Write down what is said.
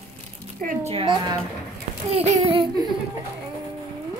Good job.